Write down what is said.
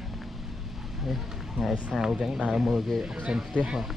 នេះថ្ងៃសៅរ៍អញ្ចឹងដើរមើលគេ auction ផ្ទះបាទ។